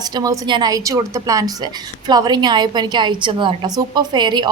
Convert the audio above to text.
Customers ഞാൻ അയച്ചു കൊടുത്ത പ്ലാന്റ്സ് ഫ്ലവറിങ് ആയപ്പോൾ എനിക്ക് അയച്ചു തന്നതാണ് കേട്ടോ. Super fairy.